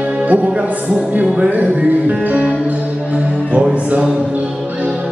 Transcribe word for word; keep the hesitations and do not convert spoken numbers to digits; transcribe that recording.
U bogatstvu i u bedi, tvoj sam.